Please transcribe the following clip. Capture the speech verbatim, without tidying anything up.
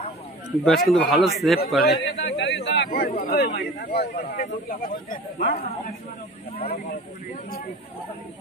বেশ কিন্তু ভালো সেভ করে।